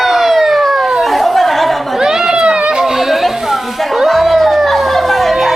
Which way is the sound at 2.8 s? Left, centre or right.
Centre.